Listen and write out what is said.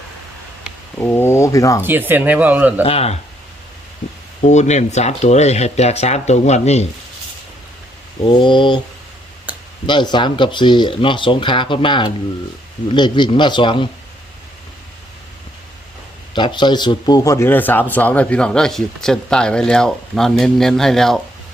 โอ้ พี่น้อง ขีดเส้นให้พร้อมรถอะ ปูเน้นสามตัวเลย ให้แตกสามตัวงวดนี้ โอ้ ได้ 3 กับ 4 เนาะ สงขลาเพิ่นมา เลขวิ่งมาสอง จับใส่สูตรปูพอดีได้ 32 ได้พี่น้อง ได้ขีดเส้นใต้ไว้แล้ว นอนเน้นๆ ให้แล้ว